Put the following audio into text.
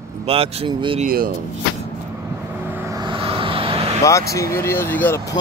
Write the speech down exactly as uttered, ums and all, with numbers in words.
Boxing videos. Boxing videos, you gotta pump.